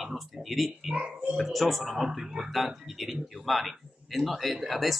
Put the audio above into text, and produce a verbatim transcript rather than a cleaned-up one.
I nostri diritti, perciò sono molto importanti i diritti umani. E, no, e adesso.